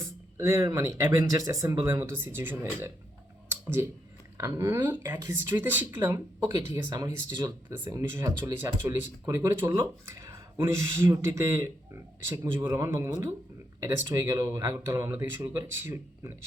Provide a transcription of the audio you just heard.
মানে অ্যাভেঞ্জার্স অ্যাসেম্বলের মতো সিচুয়েশন হয়ে যায় যে আমি এক হিস্ট্রিতে শিখলাম, ওকে ঠিক আছে, আমার হিস্ট্রি চলতেছে 1947 48 করে করে চললো। 1966-তে শেখ মুজিবুর রহমান বঙ্গবন্ধু অ্যারেস্ট হয়ে গেল, আগরতলা মামলা থেকে শুরু করে। মানে।